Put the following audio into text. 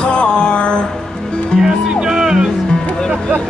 Car. Yes, he does.